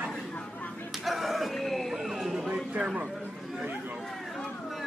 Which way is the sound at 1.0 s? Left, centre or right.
Centre.